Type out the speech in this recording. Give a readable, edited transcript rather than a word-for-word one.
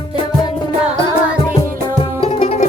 বান্দা দিল।